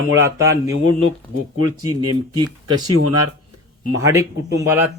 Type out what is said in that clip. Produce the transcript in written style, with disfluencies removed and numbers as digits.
त्यामुळे आता निवडणूक गोकुळची नेमकी कशी होणार, महाडिक कुटुंबाला?